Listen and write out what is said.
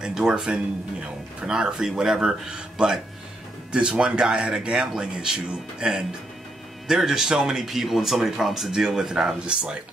Endorphin, you know, pornography, whatever. But this one guy had a gambling issue, and there are just so many people and so many problems to deal with, and I was just like,